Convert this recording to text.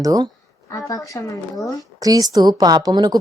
ఆ పక్షమందు క్రీస్తు పాపమునకు.